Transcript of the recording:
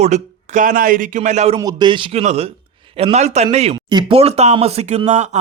കൊടുക്കാനായിരിക്കും എല്ലാവരും ഉദ്ദേശിക്കുന്നത്. എന്നാൽ തന്നെയും ഇപ്പോൾ താമസിക്കുന്ന